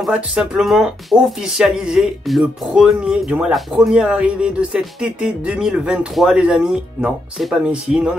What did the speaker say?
On va tout simplement officialiser le premier, du moins la première arrivée de cet été 2023 les amis. Non, c'est pas Messi, non.